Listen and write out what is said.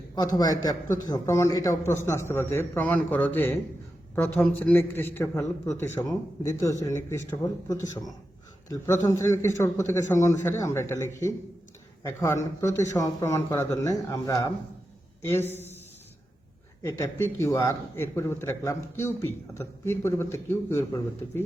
অথবা এটা প্রতিসম প্রমাণ, এটাও প্রশ্ন আসতে পারে যে প্রমাণ করো যে প্রথম শ্রেণীর ক্রিস্টোফেল প্রতিসম, দ্বিতীয় শ্রেণীর ক্রিস্টোফল প্রতিসম। তাহলে প্রথম শ্রেণীর ক্রিস্টোফল প্রতীকের সংজ্ঞা অনুসারে আমরা এটা লিখি। এখন প্রতিসম প্রমাণ করার জন্য আমরা এস, এটা PQR এর পরিবর্তে রাখলাম QP, অর্থাৎ পির পরিবর্তে কিউ, কিউ এর পরিবর্তে পি।